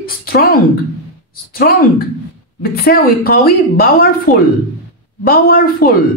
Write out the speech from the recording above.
Strong، strong بتساوي قوي powerful، powerful.